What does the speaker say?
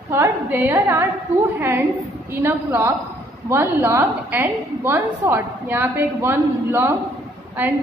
Third, there are two hands in a clock, one long and one short. यहाँ पे एक one long and